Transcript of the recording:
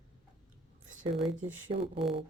Всевидящим оком.